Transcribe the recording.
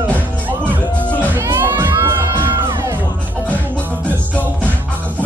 I'm with it, so let me put my big brown eagle on. I'm coming with the disco. I can.